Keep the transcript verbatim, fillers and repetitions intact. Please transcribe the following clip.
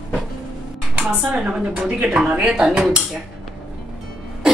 மசாலா இன்னும் கொஞ்சம் கொதிக்கட்டும், நிறைய தண்ணி ஊற்றிட்டேன்.